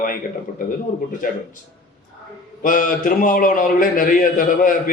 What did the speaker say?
வாங்கி கட்டப்பட்டதுன்னு ஒரு குற்றச்சாட்டு வந்துச்சு. இப்போ திருமாவளவன் அவர்களே நிறைய தடவை.